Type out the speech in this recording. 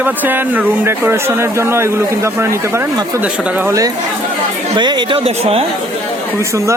পাচ্ছেন রুম ডেকোরেশনের জন্য এগুলো কিন্তু আপনারা নিতে পারেন মাত্র 150 টাকা হলে। ভাইয়া এটাও 150, হ্যাঁ, খুবই সুন্দর।